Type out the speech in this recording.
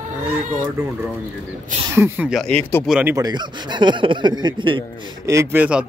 मैं एक और ढूंढ रहा हूँ उनके लिए। या एक तो पूरा नहीं पड़ेगा। एक पे साथ।